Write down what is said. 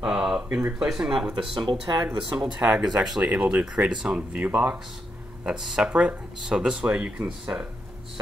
In replacing that with the symbol tag, the symbol tag is actually able to create its own viewBox that's separate. So this way you can set